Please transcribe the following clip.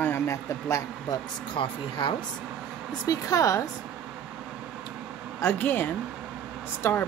I'm at the Blackbucks Coffee House is because, again,